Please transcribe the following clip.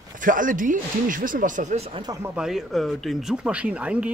Für alle die, die nicht wissen, was das ist, einfach mal bei den Suchmaschinen eingeben.